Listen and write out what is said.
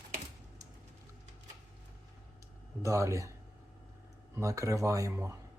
Далі накриваємо.